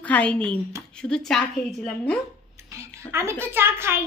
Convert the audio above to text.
খাইনি, শুধু চা খেয়েছিলাম না। আমি তো চা খাই।